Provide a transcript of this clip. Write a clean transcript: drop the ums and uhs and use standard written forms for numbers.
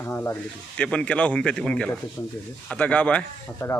हां, लागली ती. ते पण केला, होमिओपॅथी पण केला. ते पण केले. आता गाब आहे? आता.